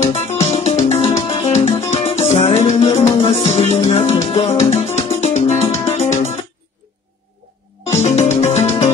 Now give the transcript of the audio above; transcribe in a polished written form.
Sarene manga sibili.